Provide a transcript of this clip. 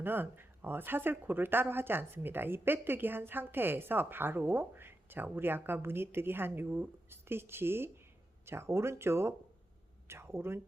사슬코를 따로 하지 않습니다. 이 빼뜨기 한 상태에서 바로 자, 우리 아까 무늬뜨기 한 요 스티치, 자, 오른쪽, 자,